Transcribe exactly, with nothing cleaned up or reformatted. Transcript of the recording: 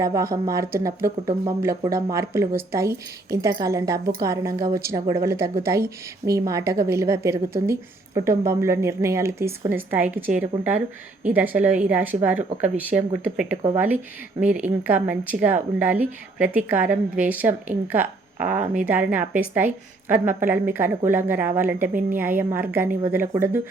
ప్రవాహం మారుతున్నప్పుడు కుటుంబంలో కూడా మార్పులు వస్తాయి. ఇంతకాలం డబ్బు కారణంగా వచ్చిన గొడవలు తగ్గుతాయి. మీ మాటకు విలువ పెరుగుతుంది. కుటుంబంలో నిర్ణయాలు తీసుకునే స్థాయికి చేరుకుంటారు. ఈ దశలో ఈ రాశివారు ఒక విషయం గుర్తుపెట్టుకోవాలి. మీరు ఇంకా మంచిగా ఉండాలి. ప్రతీకారం, ద్వేషం ఇంకా మీ దారిని ఆపేస్తాయి. కర్మఫలాలు మీకు అనుకూలంగా రావాలంటే మీ న్యాయ మార్గాన్ని వదలకూడదు.